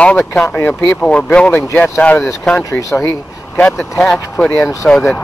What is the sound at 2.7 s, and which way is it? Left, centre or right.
Speech, left.